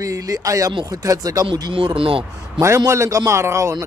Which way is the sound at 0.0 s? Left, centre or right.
Right.